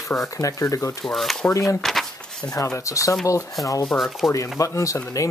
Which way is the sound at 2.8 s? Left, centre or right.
Left.